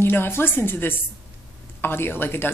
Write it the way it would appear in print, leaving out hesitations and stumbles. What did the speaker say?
You know, I've listened to this audio like a dozen.